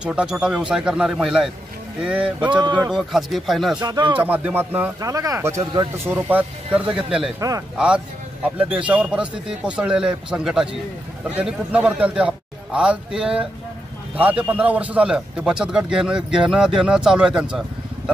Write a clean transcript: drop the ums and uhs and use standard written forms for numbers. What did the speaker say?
छोटा छोटा व्यवसाय करणारे महिला आहेत, ते बचत गट व खाजगी फायनान्स यांच्या माध्यमातून बचत गट स्वरूपात कर्ज घेतलेले आहेत. आज आपल्या देशावर परिस्थिती कोसळलेली आहे संकटाची, तर त्यांनी कुठनं भरतील ते? आज ते 10 ते 15 वर्ष झालं ते बचत गट घेणं देणं चालू आहे त्यांचं. तर.